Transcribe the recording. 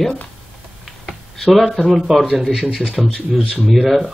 Solar thermal power generation systems use mirror